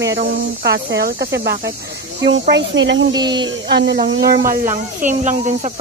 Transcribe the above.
Merong castle kasi bakit? Yung price nila hindi ano lang, normal lang. Same lang din sa